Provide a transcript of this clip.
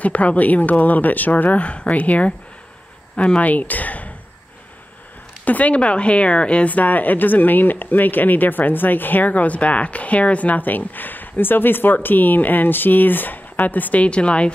Could probably even go a little bit shorter right here. I might. The thing about hair is that it doesn't make any difference. Like, hair goes back. Hair is nothing. And Sophie's 14 and she's at the stage in life.